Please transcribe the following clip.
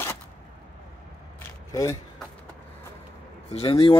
Okay. If there's anything you want